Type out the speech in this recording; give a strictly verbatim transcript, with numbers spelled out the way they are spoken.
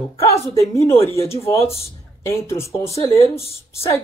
Caso de minoria de votos entre os conselheiros, segue.